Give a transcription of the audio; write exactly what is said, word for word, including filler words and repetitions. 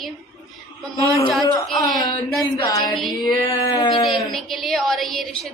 मम्मा जा चुके हैं दस बजे ही मूवी देखने के लिए और ये ऋषि।